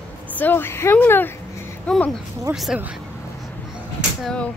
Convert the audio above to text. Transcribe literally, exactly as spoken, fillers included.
So I'm gonna, I'm on the floor, so, so.